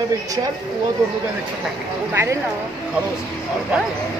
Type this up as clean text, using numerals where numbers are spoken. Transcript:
بيتشال وادي الربع اللي اتفتح كده. وبعدين اهو. خلاص 4.